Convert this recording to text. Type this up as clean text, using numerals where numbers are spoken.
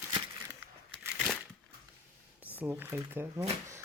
Слухайте, ну.